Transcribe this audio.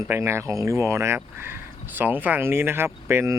แปลงนาของนิวอนะครับ สองฝั่งนี้นะครับเป็น